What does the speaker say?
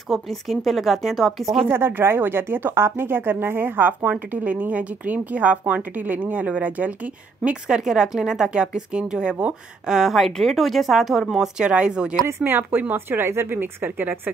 इसको अपनी स्किन पे लगाते हैं तो आपकी स्किन बहुत ज़्यादा ड्राई हो जाती है। तो आपने क्या करना है, हाफ क्वांटिटी लेनी है जी क्रीम की, हाफ क्वांटिटी लेनी है aloe vera gel की, मिक्स करके रख लेना है ताकि आपकी स्किन जो है वो हाइड्रेट हो जाए साथ और मॉइस्चराइज हो जाए। और इसमें आप कोई मॉइस्चराइज़र भी मिक्स करके रख सकते।